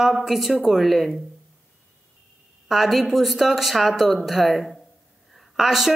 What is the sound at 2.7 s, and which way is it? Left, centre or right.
Speech, centre.